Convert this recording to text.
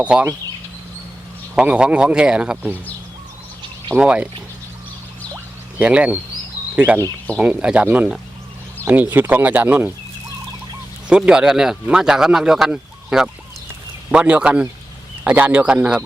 ของแท้นะครับนี่ เอามาไว้ แข็งแรง คือกันของอาจารย์นุ่นนะ อันนี้ชุดของอาจารย์นุ่น สุดยอดกันเนี่ยมาจากสำนักเดียวกันนะครับ บอนเดียวกัน อาจารย์เดียวกันนะครับ